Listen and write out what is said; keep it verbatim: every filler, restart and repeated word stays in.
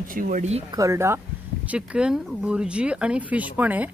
ची वडी, खरडा, चिकन भुर्जी आणि फिश पण आहे.